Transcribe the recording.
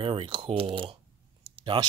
Very cool. Gosh.